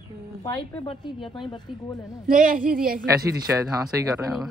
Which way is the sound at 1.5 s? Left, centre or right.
Centre.